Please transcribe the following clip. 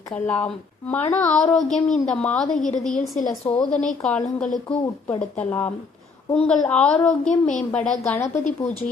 மன ஆரோக்கியம் இந்த மாத இறுதியில் சில சோதனை காலங்களுக்கு உட்படுத்தலாம். உங்கள் ஆரோக்கியம் மேம்பட கணபதி பூஜையை.